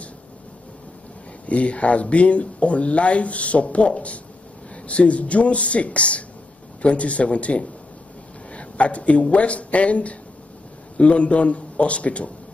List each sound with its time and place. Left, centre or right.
1.4 s speech: left